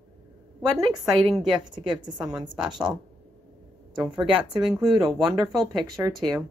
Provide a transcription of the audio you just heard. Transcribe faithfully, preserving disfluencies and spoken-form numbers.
What an exciting gift to give to someone special. Don't forget to include a wonderful picture too.